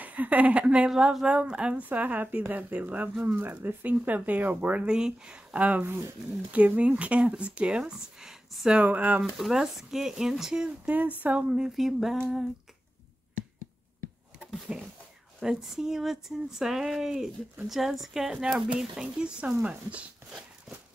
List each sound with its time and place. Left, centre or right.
0.0 s speech: right
4.8 s speech: centre
8.7 s speech: right
9.2 s speech: centre
10.9 s speech: right
11.4 s speech: centre
14.7 s speech: centre